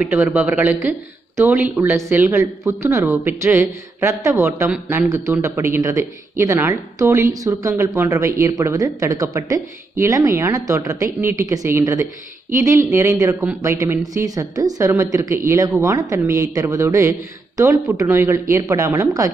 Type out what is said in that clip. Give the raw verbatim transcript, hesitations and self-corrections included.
சாப்பிட்டு வருபவர்களுக்கு தோலில் உள்ள செல்கள் புத்துணர்வு பெற்று இரத்த ஓட்டம் நன்கு தூண்டப்படுகின்றது. இதனால் தோலில் சுருக்கங்கள் போன்றவை ஏற்படுவது தடுக்கப்பட்டு இளமையான தோற்றத்தை நீட்டிக்க செய்கின்றது. இதில் நிறைந்திருக்கும் வைட்டமின் சி சத்து சருமத்திற்கு இலகுவான தன்மையை தருவதோடு தோல் புற்றுநோய்கள் ஏற்படாமலும் காக்கிறது.